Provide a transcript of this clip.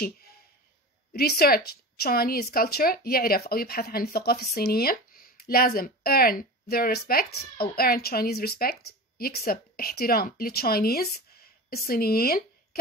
Research Chinese culture، يعرف أو يبحث عن الثقافة الصينية. لازم earn their respect أو earn Chinese respect، يكسب احترام ال Chinese الصينيين.